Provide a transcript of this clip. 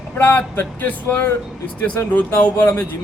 આપણા તડકેશ્વર સ્ટેશન રોડના ઉપર અમે.